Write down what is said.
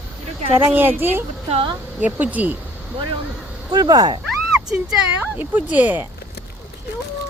이렇게 자랑해야지. 아침 일찍부터 예쁘지? 머리 꿀벌. 아, 진짜예요? 이쁘지? 귀여워.